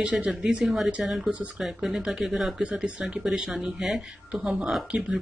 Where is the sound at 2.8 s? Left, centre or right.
Centre.